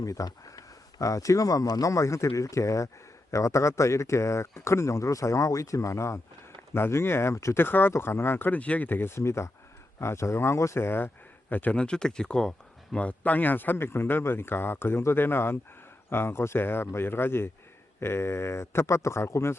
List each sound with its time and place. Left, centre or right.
0.0 s speech: left
6.7 s speech: left
7.6 s speech: left
8.5 s speech: left
11.8 s speech: centre; by 19.5 s left